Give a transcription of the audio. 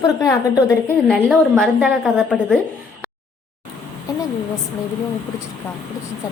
பொருட்களை அகற்றுவதற்கு இது நல்ல ஒரு மருந்தாக கருதப்படுது. என்ன வியூவர்ஸ், இந்த வீடியோ உங்களுக்கு பிடிச்சிருக்கா? பிடிச்சிருந்தா.